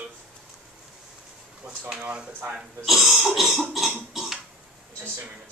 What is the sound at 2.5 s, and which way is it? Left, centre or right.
Speech, centre.